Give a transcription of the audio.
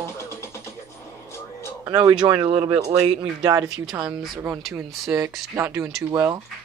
I know we joined a little bit late and we've died a few times. We're going 2-6, not doing too well.